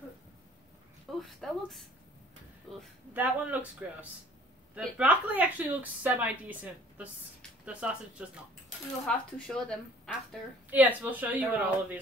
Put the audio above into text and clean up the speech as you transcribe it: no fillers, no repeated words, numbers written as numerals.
Oof, that looks... Oof. That one looks gross. The broccoli actually looks semi-decent. The sausage does not. We will have to show them after. Yes, we'll show you what all of these